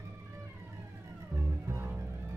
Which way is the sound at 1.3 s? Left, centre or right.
Right.